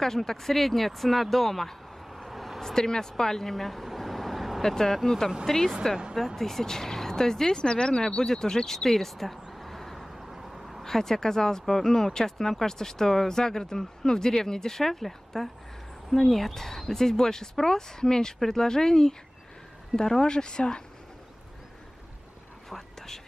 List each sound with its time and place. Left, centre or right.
0.0 s speech: centre
2.0 s vehicle: centre
2.6 s vehicle: left; by 4.6 s centre
4.6 s speech: centre
10.0 s vehicle: centre
10.8 s speech: centre; by 20.8 s left
22.7 s whispering: centre